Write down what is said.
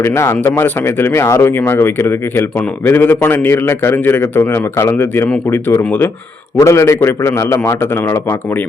அப்படின்னா அந்த மாதிரி சமயத்திலுமே ஆரோக்கியமாக வைக்கிறதுக்கு ஹெல்ப் பண்ணும். வெதுவெதுப்பான நீரில் கருஞ்சீரகத்தை வந்து நம்ம கலந்து தினமும் குடித்து வரும்போது உடல் எடை குறைப்பில் நல்ல மாற்றத்தை நம்மளால் பார்க்க முடியும்.